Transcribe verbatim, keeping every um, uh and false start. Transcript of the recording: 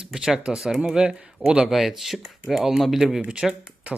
Bıçak tasarımı ve o da gayet şık ve alınabilir bir bıçak.